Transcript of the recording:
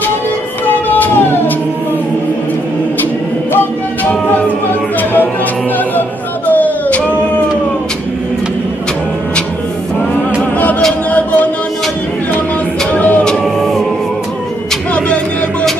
Ngabe niyayibona na impi yamaZayoni? Ngabe niyayibona?